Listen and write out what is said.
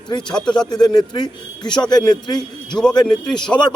ছাত্রছাত্রীদের নেত্রী, কৃষকের নেত্রী, যুবকের নেত্রী, সবার।